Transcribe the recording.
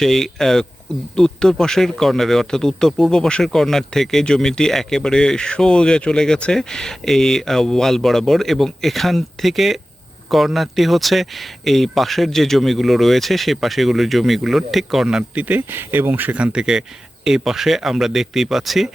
সেই উত্তর পাশের কর্নারে, অর্থাৎ উত্তর পূর্ব পাশের কর্নার থেকে জমিটি একেবারে সোজা চলে গেছে এই ওয়াল বরাবর, এবং এখান থেকে কর্নারটি হচ্ছে এই পাশের যে জমিগুলো রয়েছে সেই পাশেগুলোর জমিগুলোর ঠিক কর্নারটিতে, এবং সেখান থেকে এই পাশে আমরা দেখতেই পাচ্ছি।